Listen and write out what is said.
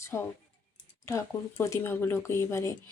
সব ঠাকুর প্রতিমাগুলোকে এবারে।